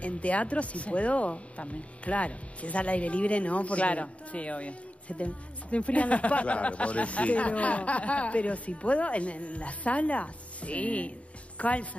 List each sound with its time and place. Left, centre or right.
0.0 s speech: left